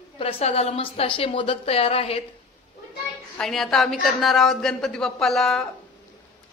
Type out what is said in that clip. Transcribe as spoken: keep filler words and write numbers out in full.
प्रसादाला मस्त असे मोदक तयार आहेत आणि आता आम्ही करणार आहोत गणपती बाप्पाला.